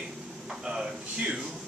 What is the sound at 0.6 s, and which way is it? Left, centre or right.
Speech, centre.